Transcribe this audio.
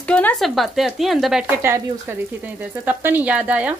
क्यों ना सब बातें आती हैं, अंदर बैठ के टैब यूज कर रही थी इतनी देर से, तब तो नहीं याद आया।